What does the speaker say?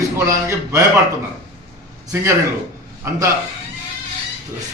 తీసుకోవడానికి భయపడుతున్నారు సింగరేణిలో అంత.